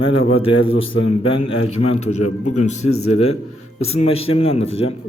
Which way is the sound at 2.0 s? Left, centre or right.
Left.